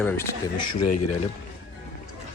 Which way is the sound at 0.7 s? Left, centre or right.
Left.